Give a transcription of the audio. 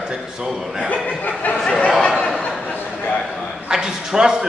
Take a solo now. Show off. Some guidelines. I just trusted.